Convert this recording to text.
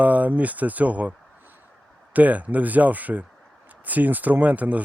Місце цього, те, не взявши ці інструменти, на